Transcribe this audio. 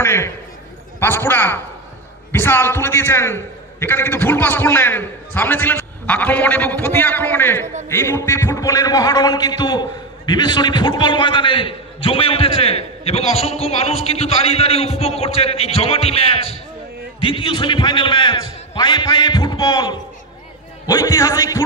পাঁশকুড়া বিশাল তুলে দিয়েছেন, এখানে কিন্তু ভুল পাস করলেন, সামনে ছিলেন আক্রমণ এবং প্রতি আক্রমণে এই মুহূর্তে ফুটবলের মহারণ কিন্তু ভীমেশ্বরী ফুটবল ময়দানে জমে উঠেছে এবং অসংখ্য মানুষ কিন্তু দাঁড়িয়ে দাঁড়িয়ে উপভোগ করছেন এই জমাটি ম্যাচ, দ্বিতীয় সেমিফাইনাল ম্যাচ, পায়ে পায়ে ফুটবল, ঐতিহাসিক।